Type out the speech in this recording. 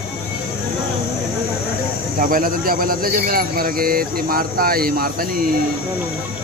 त्या बैलात आणि त्या बैलातल्या जमीन फरक आहे. ते मारता हे मारता नाही.